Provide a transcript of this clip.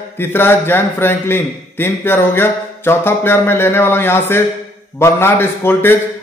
तीसरा है Jain Franklin. 3 player हो गया। चौथा प्लेयर मैं लेने वाला हूं यहां से बर्नार्ड स्कोल्टेज।